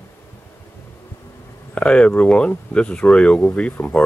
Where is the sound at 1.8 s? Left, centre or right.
Centre.